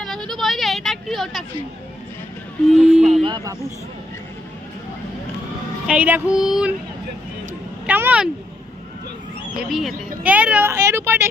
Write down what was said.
না, শুধু বলছে এটা কি ওটা কি। বাবা বাবু। এই দেখুন কেমন। হেভি খেতে। এর উপর।